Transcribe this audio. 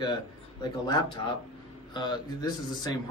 Like a laptop. This is the same.